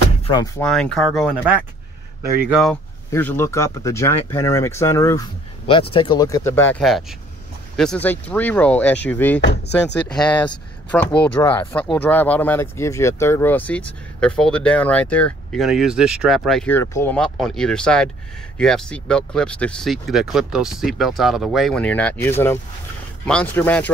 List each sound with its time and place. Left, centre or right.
0.2 s speech: centre
0.7 s speech: centre
3.1 s speech: centre
9.4 s speech: left
10.1 s speech: centre
11.4 s speech: centre
11.9 s speech: centre